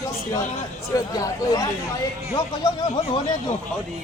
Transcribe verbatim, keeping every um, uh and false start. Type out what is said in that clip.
เชือกเชือกอยากเล่นดิ ยกก็ยกยังพ้นหัวเน็ตอยู่ เขาดี